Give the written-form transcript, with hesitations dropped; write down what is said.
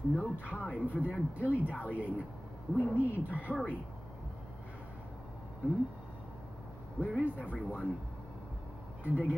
No time for their dilly-dallying. We need to hurry. Hmm? Where is everyone? Did they get